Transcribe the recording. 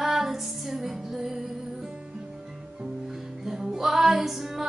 Violets to be blue. Then why is my